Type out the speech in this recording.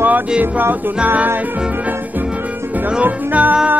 For the crowd tonight. Don't open up.